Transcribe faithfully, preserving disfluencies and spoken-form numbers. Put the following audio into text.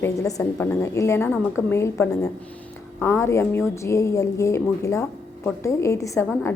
பேஜில் சென்ட் பண்ணுங்கள். இல்லைன்னா நமக்கு மெயில் பண்ணுங்கள். ஆர்எம்யூஜிஐஎல்ஏ முகிலா போட்டு eighty seven.